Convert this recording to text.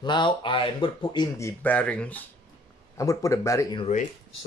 Now I'm going to put in the bearings. I'm going to put the bearing in red.